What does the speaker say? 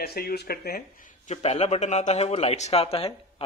ऐसे यूज करते हैं। जो पहला बटन आता है वो लाइट्स का आता है।